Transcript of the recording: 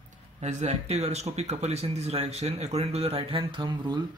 As the active gyroscopic couple is in this direction, according to the right hand thumb rule,